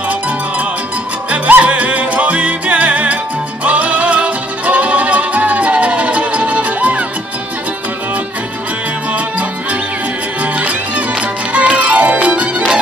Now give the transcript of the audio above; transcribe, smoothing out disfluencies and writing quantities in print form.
Montaña de berro y miel. Oh, oh, oh, ojalá que llueva café.